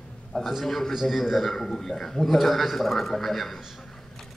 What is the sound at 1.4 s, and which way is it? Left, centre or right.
Speech, centre.